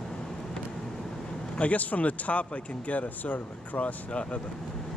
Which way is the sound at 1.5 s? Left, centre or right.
Left.